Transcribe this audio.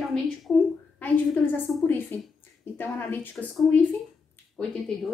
Geralmente com a individualização por hífen. Então, analíticas com hífen, 82.